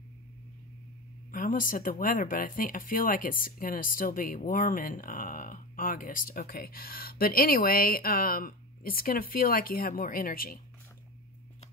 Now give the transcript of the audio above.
I almost said the weather, but I feel like it's going to still be warm in August. Okay. But anyway, it's going to feel like you have more energy.